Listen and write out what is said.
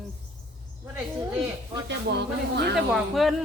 บ่ได้ซื้อเลข มีแต่บอก มีแต่บอกเพิ่น